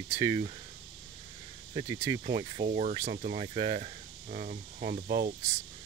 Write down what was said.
52.4, something like that, on the volts.